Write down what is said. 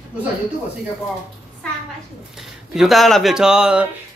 Trụ sở YouTube ở Singapore. Sang vãi chưởng. Thì chúng ta làm việc cho.